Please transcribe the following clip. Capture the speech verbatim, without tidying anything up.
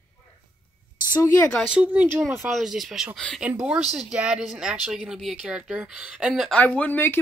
So yeah, guys, hope you enjoy my Father's Day special. And Boris's dad isn't actually going to be a character. And I would make him.